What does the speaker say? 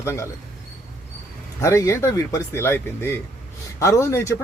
అర్థం కాలేదు. అరే ఏంటో వీడి పరిస్థితి ఇలా అయిపోయింది. ఆ రోజు నేను చెప్పిన.